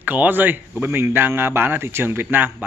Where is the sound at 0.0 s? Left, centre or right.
Right.